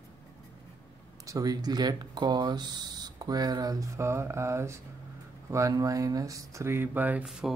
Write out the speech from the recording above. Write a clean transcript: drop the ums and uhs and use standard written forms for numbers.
So we get cos square alpha as 1 minus 3 by 4.